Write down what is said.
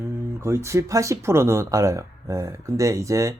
거의 7, 80%는 알아요. 예, 근데 이제